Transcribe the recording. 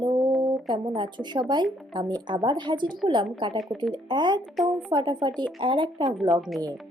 Hello, কেমন আছো সবাই? আমি আবার হাজির হলাম কাটাকুটির একদম ফাটাফাটি আর একটা ভ্লগ নিয়ে।